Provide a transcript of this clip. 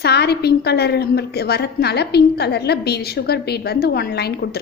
Sorry pink colour வரதுனால pink கலரில் beat, sugar beat வந்து ஒன் லைன் கொடுத்துருக்காங்க.